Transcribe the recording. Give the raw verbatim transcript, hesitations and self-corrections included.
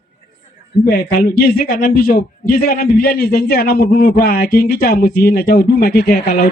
Iwe kalu ndizi kana bishop ndizi kana Biblia ni zenze kana mundu nutwaa kingi cha musyi na cha uduma kikekala.